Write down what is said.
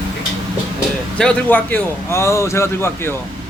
예, 제가 들고 갈게요. 아우, 제가 들고 갈게요.